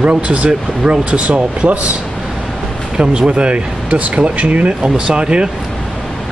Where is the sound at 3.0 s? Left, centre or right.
Right.